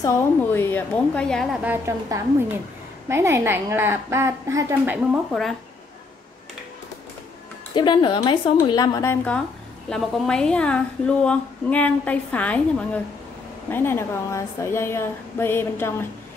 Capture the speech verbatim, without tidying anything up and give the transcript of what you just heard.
Số mười bốn có giá là ba trăm tám mươi nghìn. Máy này nặng là ba, hai trăm bảy mươi mốt gam. Tiếp đến nữa máy số mười lăm ở đây em có là một con máy lua ngang tay phải nha mọi người. Máy này là còn sợi dây bê e bên trong này.